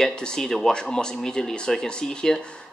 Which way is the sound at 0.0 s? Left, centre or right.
Centre.